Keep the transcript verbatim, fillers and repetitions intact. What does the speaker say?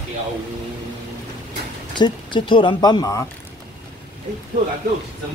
这这特兰斑马。欸，特兰阁有一。